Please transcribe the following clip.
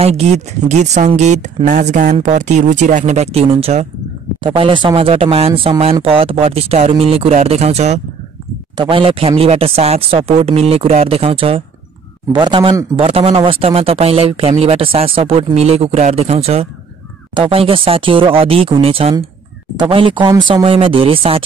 गीत सङ्गीत नाचगानप्रति रुचि राख्ने व्यक्ति हुनुहुन्छ। तपाईलाई समाजबाट मान सम्मान पद प्रतिष्ठाहरू मिल्ने कुराहरू देखाउँछ। तपाईलाई फ्यामिलीबाट साथ सपोर्ट मिल्ने कुराहरू देखाउँछ। वर्तमान अवस्थामा तपाईलाई फ्यामिलीबाट साथ सपोर्ट मिलेको कुराहरू देखाउँछ। तपाईका साथीहरू अधिक हुनेछन्। तपाईले कम समयमा धेरै साथी।